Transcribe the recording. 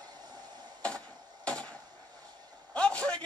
I'm bringing.